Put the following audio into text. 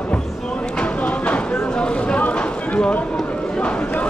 Su var.